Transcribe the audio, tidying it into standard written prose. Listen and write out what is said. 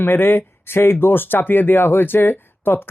মেরে সেই দোষ চাপিয়ে দেওয়া হয়েছে।